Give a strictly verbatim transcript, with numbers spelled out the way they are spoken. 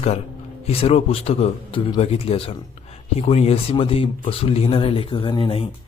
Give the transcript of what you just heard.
नमस्कार. ही सर्व पुस्तकं तुम्ही बघितली असाल. ही कोणी ए सीमध्ये बसून लिहिणाऱ्या लेखकाने नाही.